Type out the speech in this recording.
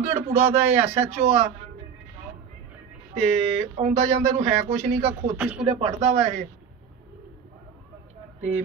گڑپورہ دا ایہہ SHO آ تے آؤندا جاندا ایہنوں ہے کچھ نہیں گا، کھوتی سکولے پڑھدا وا ایہہ۔ تے۔